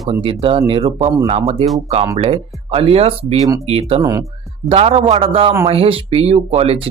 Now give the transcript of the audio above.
ಹೊಂದಿದ್ದ ನಿರುಪಮ್ ನಾಮದೇವ್ ಕಾಂಬ್ಳೆ ಅಲಿಯಾಸ್ ಭೀಮ್ ಈತನು ಧಾರವಾಡದ ಮಹೇಶ್ PU college.